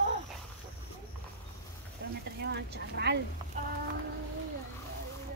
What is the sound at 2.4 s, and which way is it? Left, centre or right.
Speech, right.